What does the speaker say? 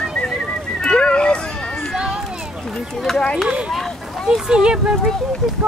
There he is. Did you see the dog? Did you see your brother? Can you just go?